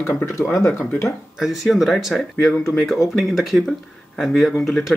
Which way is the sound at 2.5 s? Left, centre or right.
Left.